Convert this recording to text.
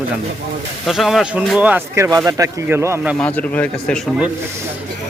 জানবো। দর্শক, আমরা শুনবো আজকের বাজারটা কি গেল, আমরা মাহাজুর ভাইয়ের কাছ থেকে শুনবো।